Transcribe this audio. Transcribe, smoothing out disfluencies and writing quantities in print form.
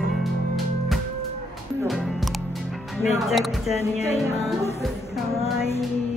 めちゃくちゃ似合います。かわいい。